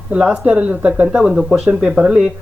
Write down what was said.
Last ಇಯರಲ್ಲಿರ್ತಕ್ಕಂಥ ಒಂದು question ಪೇಪರಲ್ಲಿ.